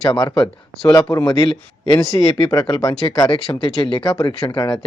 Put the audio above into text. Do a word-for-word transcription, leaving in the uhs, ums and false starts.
मार्फत सोलापूरमधील N C A P प्रकल्पांचे कार्यक्षमतेचे लेखापरीक्षण करण्यात.